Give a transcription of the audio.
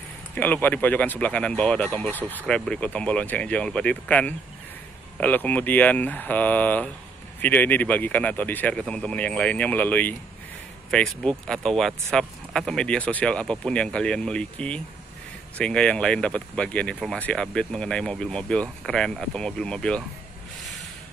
Jangan lupa di pojokan sebelah kanan bawah ada tombol subscribe, berikut tombol loncengnya jangan lupa ditekan. Lalu kemudian video ini dibagikan atau di-share ke teman-teman yang lainnya melalui Facebook atau WhatsApp atau media sosial apapun yang kalian miliki, sehingga yang lain dapat kebagian informasi update mengenai mobil-mobil keren atau mobil-mobil.